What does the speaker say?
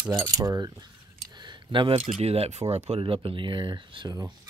That part. And I'm gonna have to do that before I put it up in the air, so.